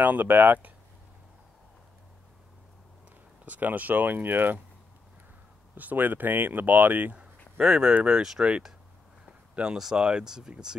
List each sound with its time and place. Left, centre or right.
0.0 s speech: right
3.4 s speech: right
5.8 s speech: right
7.6 s speech: centre
8.2 s speech: centre